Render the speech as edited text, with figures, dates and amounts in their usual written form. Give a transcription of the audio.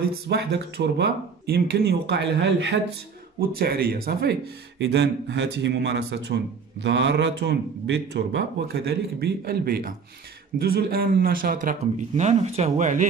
تصبح داك التربة يمكن يوقع لها الحت والتعرية. صافي، إذا هذه ممارسة ضارة بالتربة وكذلك بالبيئة. ندوزو الآن للنشاط رقم 2 وحتى هو عليه.